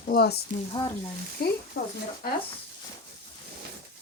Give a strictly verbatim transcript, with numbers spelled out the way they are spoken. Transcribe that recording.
Класний, гарненький. Розмір S.